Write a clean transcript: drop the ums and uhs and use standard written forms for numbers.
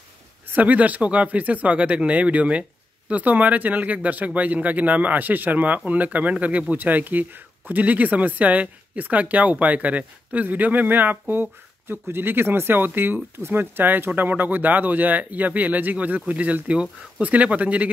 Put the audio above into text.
सभी दर्शकों का फिर से स्वागत है एक नए वीडियो में। दोस्तों, हमारे चैनल के एक दर्शक भाई जिनका कि नाम है आशीष शर्मा, उन्होंने कमेंट करके पूछा है कि खुजली की समस्या है, इसका क्या उपाय करें। तो इस वीडियो में मैं आपको जो खुजली की समस्या होती है उसमें चाहे छोटा मोटा कोई दाद हो जाए या फिर एलर्जी की वजह से खुजली चलती हो, उसके लिए पतंजलि की।